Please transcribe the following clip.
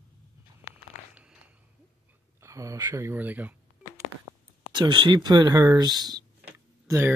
I'll show you where they go. So she put hers there.